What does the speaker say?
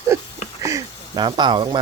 น้ำเปล่าต้องมา